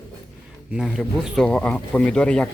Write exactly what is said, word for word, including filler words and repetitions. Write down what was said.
На грибу всього, а помідори як?